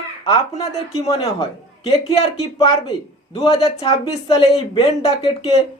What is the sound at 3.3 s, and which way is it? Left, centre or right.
Speech, left.